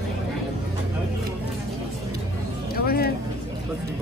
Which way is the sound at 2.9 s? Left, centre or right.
Left.